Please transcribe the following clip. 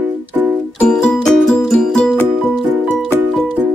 (no speech)